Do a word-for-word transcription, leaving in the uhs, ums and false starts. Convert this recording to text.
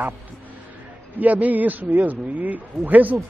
Rápido. E é bem isso mesmo. E o resultado.